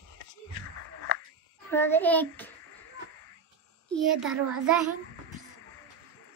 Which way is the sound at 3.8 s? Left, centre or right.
Centre.